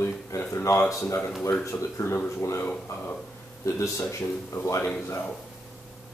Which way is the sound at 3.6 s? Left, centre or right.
Left.